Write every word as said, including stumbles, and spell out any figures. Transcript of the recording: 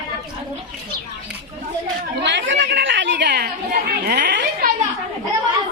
मासा पकडायला आली का? हा?